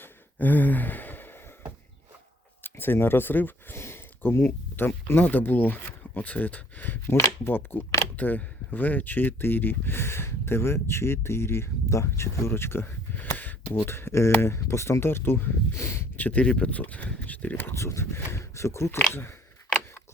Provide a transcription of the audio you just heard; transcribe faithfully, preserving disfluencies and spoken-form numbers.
Е, Цей на розрив. Кому там треба було оце, от, може, бабку Т В чотири. Т В чотири. Да, четверочка. Вот. Е, по стандарту чотири п'ятсот. чотири п'ятсот. Все крутиться.